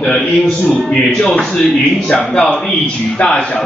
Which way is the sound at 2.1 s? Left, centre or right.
Left.